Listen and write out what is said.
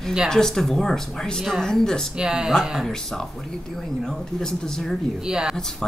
Just divorce. Why are you still in this rut of yourself? What are you doing? You know, he doesn't deserve you. Yeah. That's funny.